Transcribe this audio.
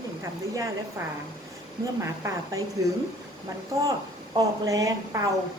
หนึ่งทำด้วยหญ้าและฟาง เมื่อหมาป่าไปถึง มันก็ออกแรงเป่า